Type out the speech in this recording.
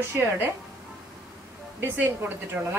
ക്രോഷ്യോയുടെ design കൊടുത്തിട്ടുള്ളത്.